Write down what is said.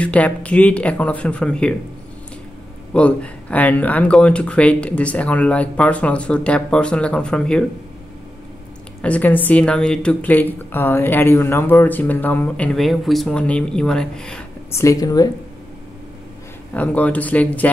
Tap create account option from here. Well, and I'm going to create this account like personal, so tap personal account from here. As you can see, now you need to click add your number, Gmail number, anyway, which one name you want to select anyway. I'm going to select.